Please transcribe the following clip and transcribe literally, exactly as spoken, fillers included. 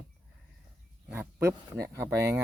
นะครับปึ๊บเนี่ยเข้าไปง่าย